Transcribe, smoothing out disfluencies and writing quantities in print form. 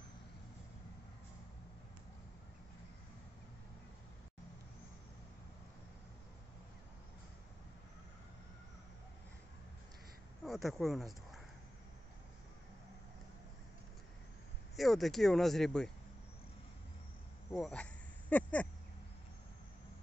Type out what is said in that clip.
Вот такой у нас двор. И вот такие у нас грибы. Во.